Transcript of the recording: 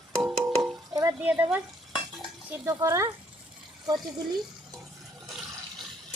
এবার দিয়ে দেবো সিদ্ধ করা কচুগুলি।